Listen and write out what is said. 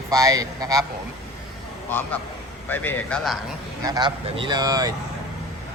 ไฟนะครับผม พร้อมกับไฟเบรกด้านหลังนะครับแบบนี้เลย